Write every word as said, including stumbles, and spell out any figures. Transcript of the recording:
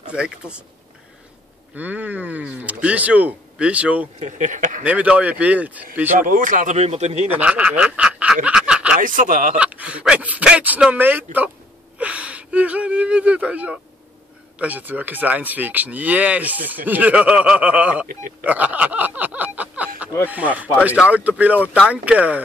Zeigt das. Mm. Bijou, Bijou. Nehmt euch ein Bild. Bijou. Ja, aber ausladen müssen wir den hinten auch noch, gell? Da ist er da. Wenn's nicht noch Meter. Ich kann nicht mehr, das ist ja... Das ist jetzt wirklich Science Fiction. Yes! Ja! Gut gemacht, Das ist der Autopilot, danke!